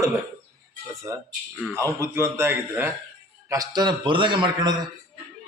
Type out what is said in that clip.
ಅಲ್ಲ ಸರ್, ಅವ್ನು ಬುದ್ಧಿವಂತ ಆಗಿದ್ರೆ ಕಷ್ಟನ ಬರ್ದಂಗೆ ಮಾಡ್ಕೊಂಡೋದ್ರೆ.